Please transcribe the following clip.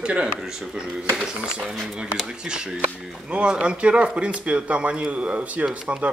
Анкерами, прежде всего, тоже, потому что у нас они многие закисшие. Ну, анкера, в принципе, там они все стандартные.